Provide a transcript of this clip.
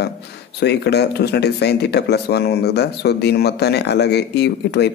So ఇక్కడ చూసినట్టయితే sine theta plus 1 ఉంది కదా. సో దీని మొత్తాన్ని అలాగే ఈ ఇటువైపు.